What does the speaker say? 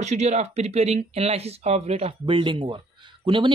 Procedure of preparing analysis of rate of building work. कुनै पनि।